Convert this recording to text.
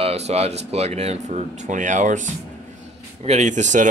So I just plug it in for 20 hours. We got to get this set